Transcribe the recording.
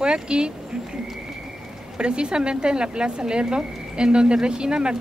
Fue aquí, precisamente en la Plaza Lerdo, en donde Regina